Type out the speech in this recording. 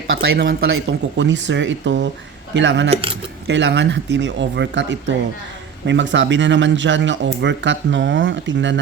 Patay naman pala itong kuko ni sir. Ito, kailangan natin i-overcut ito. May magsabi na naman dyan nga overcut, no? Tingnan.